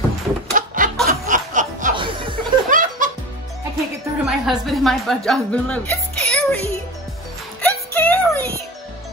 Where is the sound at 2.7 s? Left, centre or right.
Right.